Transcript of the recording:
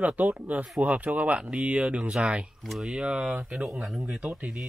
Là tốt, phù hợp cho các bạn đi đường dài với cái độ ngả lưng ghế tốt thì đi.